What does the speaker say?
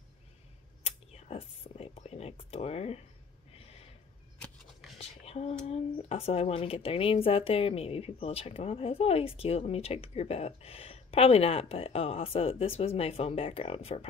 Yes, my boy next door. Jaehan. Also, I want to get their names out there. Maybe people will check them out. Like, oh, he's cute. Let me check the group out. Probably not, but oh, also, this was my phone background for